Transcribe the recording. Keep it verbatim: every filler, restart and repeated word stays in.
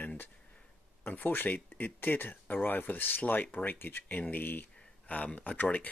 And unfortunately, it did arrive with a slight breakage in the um, hydraulic.